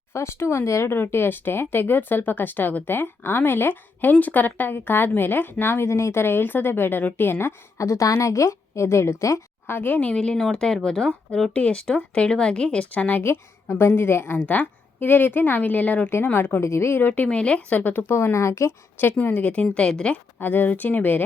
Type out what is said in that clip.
First ಒಂದೆರಡು ರೊಟ್ಟಿ ಅಷ್ಟೇ ತೆಗೆಯೋದು ಸ್ವಲ್ಪ ಕಷ್ಟ ಆಗುತ್ತೆ. ಆಮೇಲೆ ಹೆಂಚು ಕರೆಕ್ಟಾಗಿ ಕಾದ್ಮೇಲೆ ನಾವು ಇದನ್ನು ಈ ಥರ ಏಳ್ಸೋದೇ ಬೇಡ ರೊಟ್ಟಿಯನ್ನು, ಅದು ತಾನಾಗೆ ಎದ್ದೇಳುತ್ತೆ. ಹಾಗೆ ನೀವಿಲ್ಲಿ ನೋಡ್ತಾ ಇರ್ಬೋದು ರೊಟ್ಟಿ ಎಷ್ಟು ತೆಳುವಾಗಿ ಎಷ್ಟು ಚೆನ್ನಾಗಿ ಬಂದಿದೆ ಅಂತ. ಇದೇ ರೀತಿ ನಾವಿಲ್ಲೆಲ್ಲ ರೊಟ್ಟಿನ ಮಾಡ್ಕೊಂಡಿದ್ದೀವಿ. ಈ ರೊಟ್ಟಿ ಮೇಲೆ ಸ್ವಲ್ಪ ತುಪ್ಪವನ್ನು ಹಾಕಿ ಚಟ್ನಿಯೊಂದಿಗೆ ತಿಂತಾ ಇದ್ದರೆ ಅದರ ರುಚಿನೇ ಬೇರೆ.